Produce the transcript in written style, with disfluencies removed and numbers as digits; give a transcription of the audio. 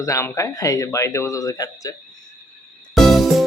বসে আম খায়, আর এই যে বাড়িতে বসে বসে খাচ্ছে।